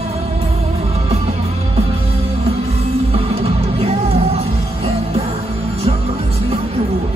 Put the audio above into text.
Yeah, head down, jump.